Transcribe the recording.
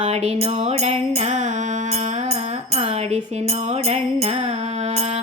ಆಡಿ ನೋಡಣ್ಣ, ಆಡಿಸಿ ನೋಡಣ್ಣ.